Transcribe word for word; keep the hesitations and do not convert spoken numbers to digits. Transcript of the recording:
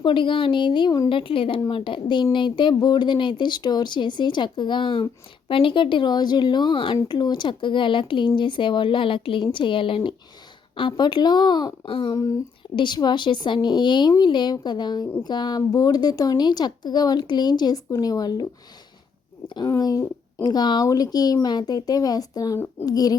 పొడిగా అనేది ఉండట్లేదు అనమాట. దీన్నైతే బూడిదనైతే స్టోర్ చేసి చక్కగా వెనకటి రోజుల్లో అంట్లు చక్కగా ఎలా క్లీన్ చేసేవాళ్ళు అలా క్లీన్ చేయాలని. అప్పట్లో డిష్ వాషెస్ అని ఏమీ లేవు కదా, ఇంకా బూడిదతోనే చక్కగా వాళ్ళు క్లీన్ చేసుకునేవాళ్ళు. ఇంకా ఆవులకి మేత అయితే వేస్తున్నాను. గిరి.